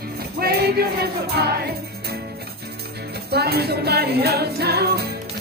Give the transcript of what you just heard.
Wave your hands up high. Find somebody else now.